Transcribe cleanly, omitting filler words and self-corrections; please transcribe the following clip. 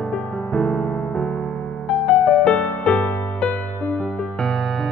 (no speech)